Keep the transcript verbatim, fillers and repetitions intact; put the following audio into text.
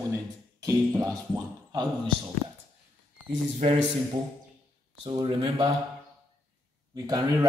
Exponent k plus one. How do we solve that? This is very simple. So remember, we can rewrite.